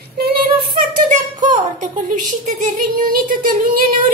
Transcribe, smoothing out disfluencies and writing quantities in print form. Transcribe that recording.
Non ero affatto d'accordo con l'uscita del Regno Unito dall'Unione.